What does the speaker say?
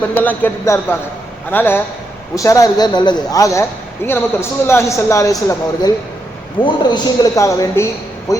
பெண்கள்லாம் கேட்டுட்டு தான் இருப்பாங்க. அதனால உஷாரா இருக்கிறது நல்லது. ஆக இங்க நமக்கு ரசூலுல்லாஹி ஸல்லல்லாஹு அலைஹி வஸல்லம் அவர்கள் மூன்று விஷயங்களுக்காக வேண்டி பொய்